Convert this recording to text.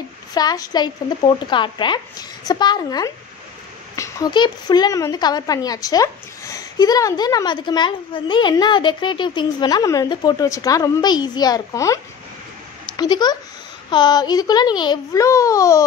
Flash light வந்து போட்டு காட்டுறேன். ஸோ பாருங்கள். ஓகே, இப்போ ஃபுல்லாக நம்ம வந்து கவர் பண்ணியாச்சு. இதில் வந்து நம்ம அதுக்கு மேலே வந்து என்ன டெக்கரேட்டிவ் திங்ஸ் வேணால் நம்ம வந்து போட்டு வச்சுக்கலாம். ரொம்ப ஈஸியாக இருக்கும். இதுக்குள்ளே நீங்கள் எவ்வளோ